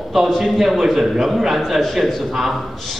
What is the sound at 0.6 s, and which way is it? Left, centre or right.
A man's voice, centre.